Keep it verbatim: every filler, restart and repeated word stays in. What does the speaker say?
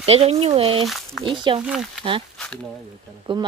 Cái đó như ít xong hả? Cũng.